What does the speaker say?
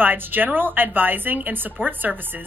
Provides general advising and support services.